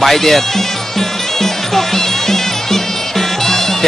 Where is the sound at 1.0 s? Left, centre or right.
Centre.